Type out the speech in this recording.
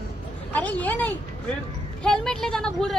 अरे ये नहीं, हेलमेट ले जाना भूल रहे।